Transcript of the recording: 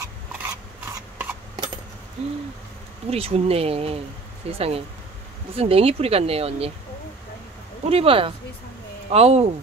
뿌리 좋네. 세상에. 무슨 냉이뿌리 같네요, 언니. 뿌리 봐요. 아우.